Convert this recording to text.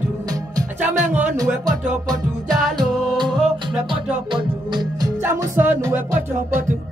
Acam eoŋ nu epotopotu jalo, nu epotopotu. Acamu so nu epotopotu.